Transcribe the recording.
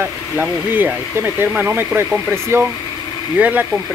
La bujía, hay que meter manómetro de compresión y ver la compresión.